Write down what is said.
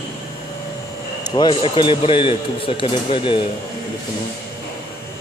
Tuai ekilibre dia, ke bisa ekilibre dia.